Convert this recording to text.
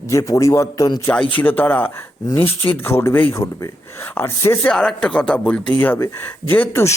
যে পরিবর্তন চাইছিল তারা নিশ্চিত ঘটবেই ঘটবে। আর শেষে আর একটা কথা বলতেই হবে, যেহেতু